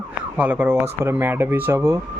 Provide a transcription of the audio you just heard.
ভালো করে ওয়াশ করে ম্যাট বিছাবো।